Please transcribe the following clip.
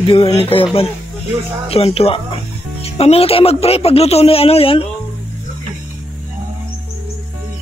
Viewer ni Kuya Bal. Tuwan-tuwa. Mamaya na tayo mag-pray pagluto na ano yan.